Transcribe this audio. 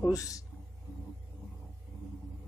أس.